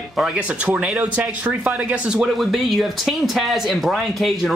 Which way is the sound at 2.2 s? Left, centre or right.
Centre.